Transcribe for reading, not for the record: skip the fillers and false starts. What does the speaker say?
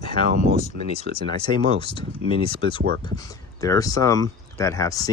How most Minisplits, and I say most Minisplits work. There are some that have